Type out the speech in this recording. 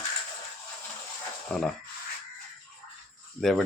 ആണോ? ഇതെവിടെ?